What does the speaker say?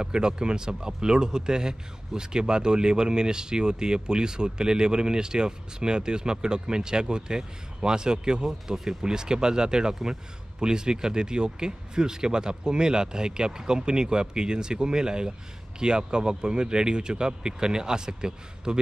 आपके डॉक्यूमेंट सब अपलोड होते हैं। उसके बाद वो लेबर मिनिस्ट्री होती है, पुलिस हो, पहले लेबर मिनिस्ट्री उसमें होती है, उसमें आपके डॉक्यूमेंट चेक होते हैं, वहाँ से ओके हो तो फिर पुलिस के पास जाते हैं डॉक्यूमेंट, पुलिस भी कर देती है ओके। फिर उसके बाद आपको मेल आता है कि आपकी कंपनी को, आपकी एजेंसी को मेल आएगा कि आपका work permit ready हो चुका, आप पिक करने आ सकते हो। तो।